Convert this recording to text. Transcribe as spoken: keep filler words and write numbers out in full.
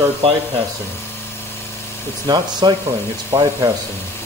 Start bypassing. It's not cycling, it's bypassing.